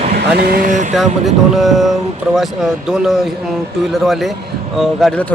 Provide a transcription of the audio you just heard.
आणि त्यामध्ये दोन टू व्हीलरवाले गाडीला.